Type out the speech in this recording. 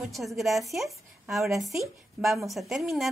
Muchas gracias. Ahora sí, vamos a terminar.